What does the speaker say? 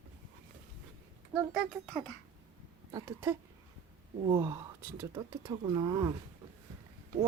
너무 따뜻하다. 따뜻해? 우와, 진짜 따뜻하구나.